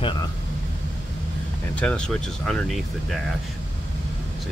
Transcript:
Antenna switch is underneath the dash.